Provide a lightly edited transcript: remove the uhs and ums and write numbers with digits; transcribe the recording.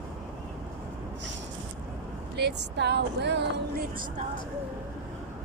Let's towel, let's towel.